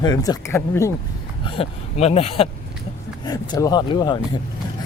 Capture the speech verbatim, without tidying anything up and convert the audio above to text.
เหินจากการวิ่ง มานาน จะรอดหรือเปล่าเนี่ย